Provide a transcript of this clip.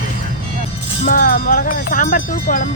மிளகா சாம்பார் தூள், குழம்பு.